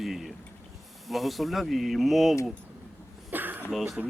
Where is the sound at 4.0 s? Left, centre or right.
Centre.